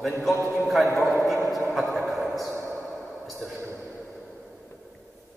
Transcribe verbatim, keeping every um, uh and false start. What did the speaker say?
Wenn Gott ihm kein Wort gibt, hat er keins, ist er stumm.